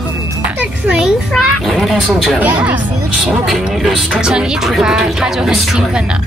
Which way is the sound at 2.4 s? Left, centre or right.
Right.